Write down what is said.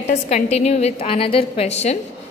Let us continue with another question.